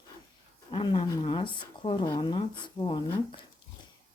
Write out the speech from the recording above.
Ананас, корона, дзвоник.